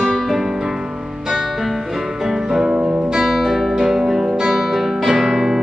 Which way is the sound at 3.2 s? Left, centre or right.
Centre.